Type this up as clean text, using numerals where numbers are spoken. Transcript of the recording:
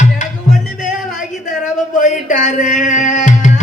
எனக்கு ஒண்ணுமே வாங்கி தராம போயிட்டாரு.